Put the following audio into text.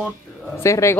Se regó.